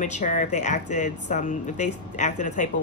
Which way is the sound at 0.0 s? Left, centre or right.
Left.